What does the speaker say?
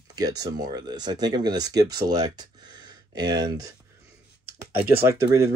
get some more of this. I think I'm going to skip select, and I just like the Rated